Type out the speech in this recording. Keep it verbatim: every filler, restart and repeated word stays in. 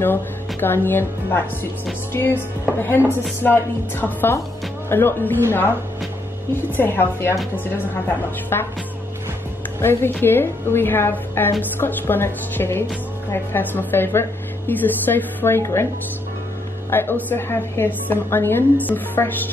Ghanaian light soups and stews. The hens are slightly tougher, a lot leaner. You could say healthier because it doesn't have that much fat. Over here we have um, Scotch bonnets chilies, my personal favorite. These are so fragrant. I also have here some onions, some fresh